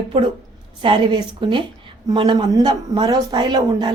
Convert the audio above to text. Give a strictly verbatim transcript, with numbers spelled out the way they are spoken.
ఎప్పుడు శారీ వేసుకుని మనం అందం మరో స్థాయిలో ఉండాలి.